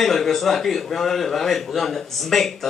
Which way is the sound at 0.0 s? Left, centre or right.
Centre.